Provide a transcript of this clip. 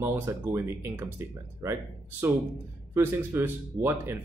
Amounts that go in the income statement, right? So first things first, what in